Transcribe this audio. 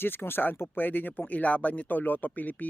Kung saan po pwede nyo pong ilaban nito, Lotto Pilipinas.